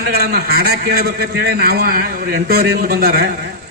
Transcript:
ಹಾಡ ಕೇಳಬೇಕಂತ ಹೇಳಿ ನಾವು ಅವ್ರು 8:30ರಿಂದ ಬಂದಾರ.